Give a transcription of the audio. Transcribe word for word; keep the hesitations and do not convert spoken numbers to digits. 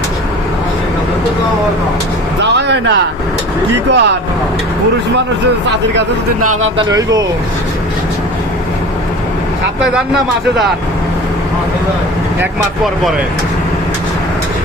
যাওয়াই হয় না। কি কর, পুরুষ মানুষ চাষির কাছে যদি না যান তাহলে হইব? সপ্তাহে যান না মাসে যান? এক মাস পর পরে।